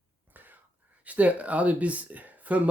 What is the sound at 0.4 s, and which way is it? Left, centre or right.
Whispering, right.